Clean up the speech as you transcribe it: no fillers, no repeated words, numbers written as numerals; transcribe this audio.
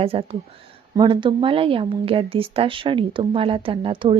जातो. म्हणून तुम्हाला या मुंग्या दिसता क्षणी तुम्हाला त्यांना थोडी.